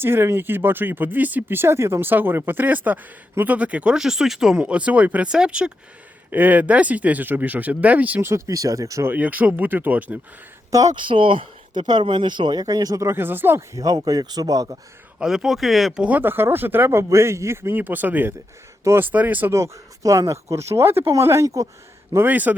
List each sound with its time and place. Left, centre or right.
0.0 s speech: right
8.3 s speech: right
9.0 s speech: right
10.7 s speech: right
10.9 s speech: right
13.1 s speech: right
13.7 s speech: right
15.2 s speech: centre
16.1 s speech: right
19.5 s speech: right
22.1 s speech: right